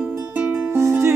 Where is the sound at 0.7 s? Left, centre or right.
Right.